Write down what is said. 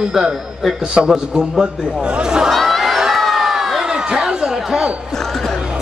اندر اک سبز گنبد اے۔ نہیں، نہیں، ٹھہر ذرا، ٹھہر۔